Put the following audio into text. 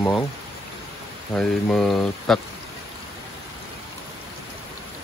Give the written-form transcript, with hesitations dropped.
ហ្មងហើយមើលទឹក។